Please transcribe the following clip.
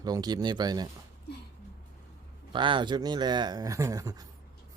ลงคลิปนี้ไปเนี่ย ป้าชุดนี้แหละ